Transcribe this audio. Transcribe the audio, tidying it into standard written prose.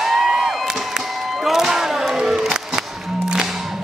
Go Riders!